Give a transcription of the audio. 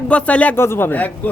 গজ চাইলে এক গজও পাবেন। এক।